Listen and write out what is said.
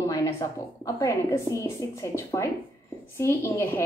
மைனஸாக போகும். அப்போ எனக்கு C6H5 C இங்கே.